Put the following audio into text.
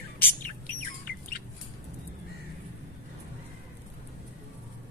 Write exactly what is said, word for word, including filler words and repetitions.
(no speech)